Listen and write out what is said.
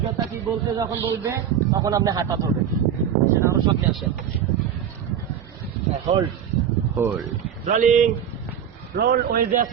কথা কি বলতে যখন বলবে তখন আপনি হাঁটা ধরবেন। আরো সামনে আসেন। Hold. Hold. Rolling, roll. ওই যে।